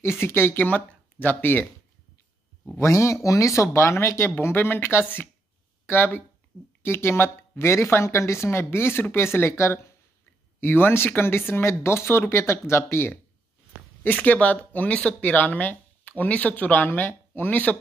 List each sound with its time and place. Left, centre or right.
0.0 s speech: left
0.7 s speech: left
2.8 s speech: left
10.6 s speech: left
14.0 s speech: left